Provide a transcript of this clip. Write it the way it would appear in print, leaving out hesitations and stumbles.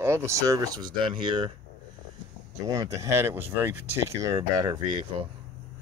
All the service was done here. The woman that had it was very particular about her vehicle.